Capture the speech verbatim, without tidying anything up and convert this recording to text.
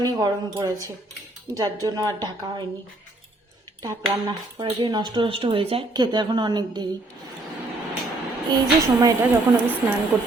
গরম পড়েছে, যার জন্য আর ঢাকা হয়নি, ঢাকলাম না, পরে যদি নষ্ট নষ্ট হয়ে যায়, খেতে এখন অনেক দেরি। এই যে সময়টা যখন আমি স্নান করতে।